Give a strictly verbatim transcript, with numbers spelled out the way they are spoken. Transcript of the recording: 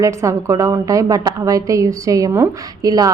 అవి కూడా ఉంటాయి, బట్ అవైతే యూస్ చేయము. ఇలా.